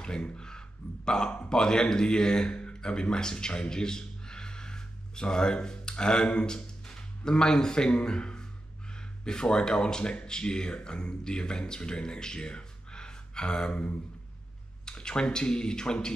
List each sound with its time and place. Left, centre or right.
0.0 s a man's voice: left
14.9 s speech: centre